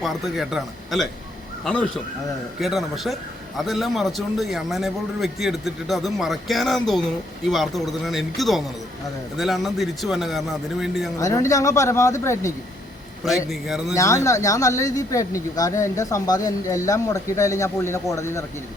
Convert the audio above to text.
വാർത്ത കേട്ടാണ് അല്ലേ? ആണോ വിഷ്ണു? കേട്ടാണ്. പക്ഷെ അതെല്ലാം മറച്ചുകൊണ്ട് ഈ അണ്ണനെ പോലൊരു വ്യക്തി എടുത്തിട്ടിട്ട് അത് മറയ്ക്കാനാന്ന് തോന്നുന്നു ഈ വാർത്ത കൊടുത്തിട്ടാണ് എനിക്ക് തോന്നുന്നത്. എന്തായാലും അണ്ണൻ തിരിച്ചു വന്ന കാരണം അതിനുവേണ്ടി ഞങ്ങൾ പരമാവധി പ്രയത്നിക്കും. പ്രയത്നിക്കും. കാരണം ഞാൻ നല്ല രീതിയിൽ പ്രയത്നിക്കും. കാരണം എന്റെ സമ്പാദ്യം എല്ലാം മുടക്കിയിട്ടായാലും ഞാൻ പുള്ളിനെ കോടതിയിൽ ഇറക്കിയിരിക്കും.